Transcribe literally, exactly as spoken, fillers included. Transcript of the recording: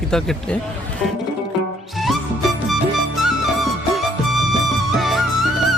ফিতা কেটে।